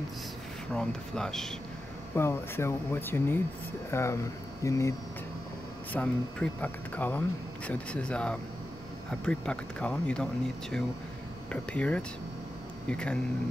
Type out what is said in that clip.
From the flash. Well, so what you need, you need some prepacked column. So this is a prepacked column. You don't need to prepare it. You can